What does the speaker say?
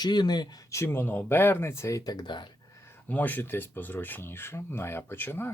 Чим воно обернеться і так далі. Вмощуйтесь позручніше, ну а я починаю.